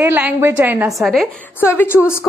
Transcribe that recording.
Language అయినా సరే. So ఇవి చూసుకో.